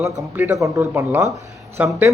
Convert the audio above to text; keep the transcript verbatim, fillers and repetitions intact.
கம்ப்ளீட்டாக கண்ட்ரோல் பண்ணலாம். சம்டைம்ஸ்.